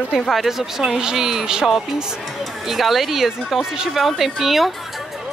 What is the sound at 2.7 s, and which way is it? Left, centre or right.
Speech, centre.